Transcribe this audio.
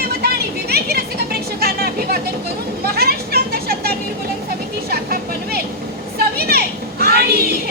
देवता आणि विवेकी रसिक प्रेक्षकांना अभिवादन करून महाराष्ट्र अंधश्रद्धा निर्मूलन समिती शाखा पनवेल सविनय आणि.